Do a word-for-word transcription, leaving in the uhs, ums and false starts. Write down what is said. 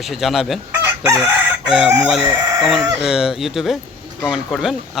অবশ্যই জানাবেন। তবে মোবাইলে কমেন্ট, ইউটিউবে কমেন্ট করবেন।